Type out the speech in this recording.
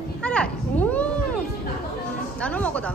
하라. 오, 나눠 먹어, 나눠.